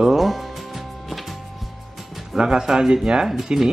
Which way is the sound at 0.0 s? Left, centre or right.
Centre.